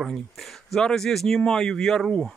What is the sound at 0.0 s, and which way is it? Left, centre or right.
Speech, centre.